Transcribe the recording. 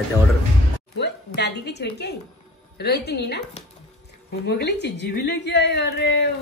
Order. वो दादी को छोड़ के आई, रोई तो नहीं ना? मम्मा के लिए चीजी भी लेके आए। अरे।